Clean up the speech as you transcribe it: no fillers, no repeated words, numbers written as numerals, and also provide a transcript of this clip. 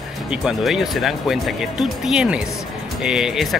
Y cuando ellos se dan cuenta que tú tienes esa